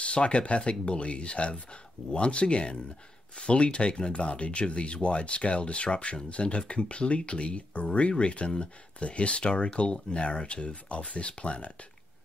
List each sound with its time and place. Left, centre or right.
0.0 s speech: left